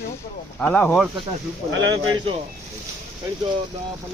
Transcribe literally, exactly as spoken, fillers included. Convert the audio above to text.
હાલા હોળ કટા સુપર. હાલ ત્રણસો ત્રણસો દસ.